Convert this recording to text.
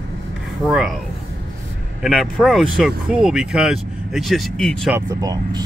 Pro. And that Pro is so cool because it just eats up the bumps.